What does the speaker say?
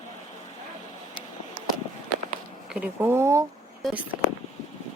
그리고.